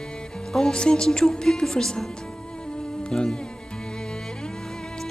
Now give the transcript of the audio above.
Ama bu senin için çok büyük bir fırsat. Yani.